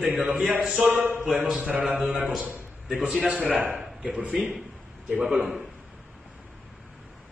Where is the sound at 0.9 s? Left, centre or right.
Right.